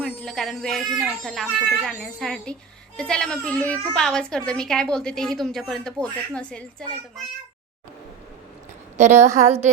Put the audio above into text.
म्हटलं, कारण वेळही नव्हता लांब कुठे जाण्यासाठी. तर चला मग, पिल्लूही खूप आवाज करतो, मी काय बोलते तेही तुमच्यापर्यंत पोहोचत नसेल. चला तर मग. तर हाच ड्रेस.